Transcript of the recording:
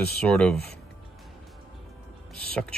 Sort of sucked.